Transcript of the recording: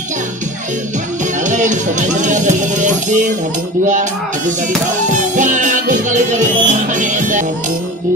Halim, pemain senior dari KPDSB, nomor 2, tadi bagus sekali dari pemain.